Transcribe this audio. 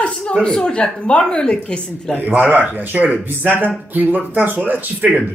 Şimdi onu soracaktım. Var mı öyle kesintiler? Var var. Yani şöyle, biz zaten kurguladıktan sonra çifte gönderiyoruz.